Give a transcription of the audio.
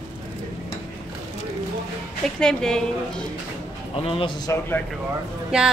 Ik neem deze. Ananas is ook lekker hoor. Ja.